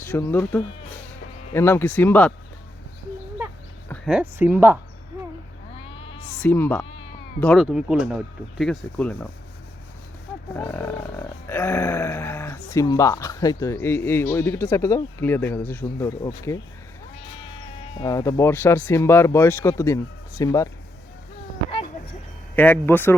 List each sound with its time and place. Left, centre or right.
0.0 s speech: centre
1.5 s grunt: centre
3.8 s speech: centre
5.1 s a sound: centre
5.7 s cat: left
6.4 s grunt: centre
7.3 s speech: centre
10.5 s grunt: centre
17.9 s grunt: centre
22.5 s grunt: centre